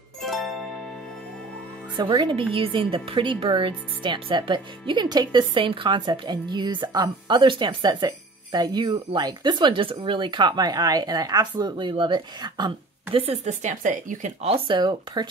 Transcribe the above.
So we're going to be using the Pretty Birds stamp set, but you can take this same concept and use other stamp sets that you like. This one just really caught my eye and I absolutely love it. This is the stamp set you can also purchase.